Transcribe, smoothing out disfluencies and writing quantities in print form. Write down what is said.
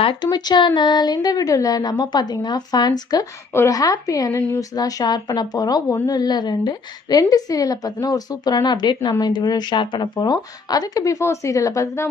Back to my channel. இந்த வீடியோவில் நம்ம பார்த்தீங்கன்னா ஃபேன்ஸ்க்கு ஒரு ஹாப்பியான நியூஸ் தான் ஷேர் பண்ண போகிறோம். ஒன்றும் இல்லை, ரெண்டு ரெண்டு சீரியலை பற்றின ஒரு சூப்பரான அப்டேட் நம்ம இந்த வீடியோ ஷேர் பண்ண போகிறோம். அதுக்கு பிஃபோர் சீரியலை பற்றின